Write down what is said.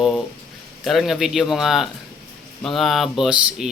Karon nga video, mga boss.